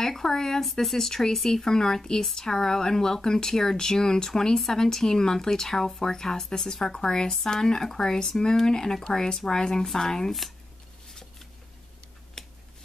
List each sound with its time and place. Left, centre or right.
0.0 s speech: centre
0.7 s speech: centre
0.9 s speech: centre
11.1 s a sound: centre
12.4 s finger snapping: left